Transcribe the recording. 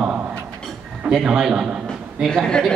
เจ๊น้อยเหรอ นี่ก็